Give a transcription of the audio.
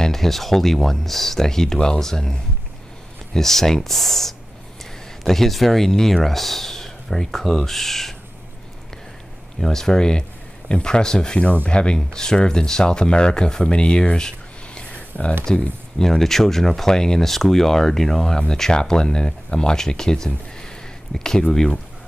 And his holy ones that he dwells in, his saints, that he is very near us, very close. You know, it's very impressive, you know, having served in South America for many years. You know, the children are playing in the schoolyard, you know, I'm the chaplain and I'm watching the kids, and the kid would be